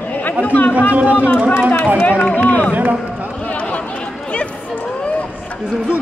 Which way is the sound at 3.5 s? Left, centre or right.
Left.